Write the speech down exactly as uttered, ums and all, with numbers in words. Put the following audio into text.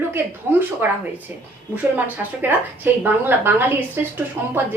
ধ্বংস করা হয়েছে। মুসলমান শাসকেরা সেই বাংলা বাঙালির শ্রেষ্ঠ সম্পদ।